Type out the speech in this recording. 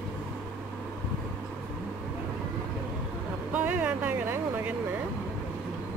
அப்பாவே வேண்டாங்கிறாங்க, உனக்கு என்ன?